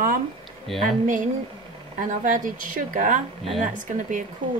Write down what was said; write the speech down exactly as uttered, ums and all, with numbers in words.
Yeah. And mint, and I've added sugar, Yeah. and that's going to be a cool.